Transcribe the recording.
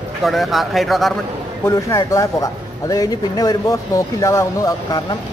Hydro carbon pollution ആയിട്ടുള്ള പുക. അത് കഴിഞ്ഞ് പിന്നെ വരുമ്പോൾ സ്മോക്ക് ഇല്ലാതാവുന്നു. കാരണം.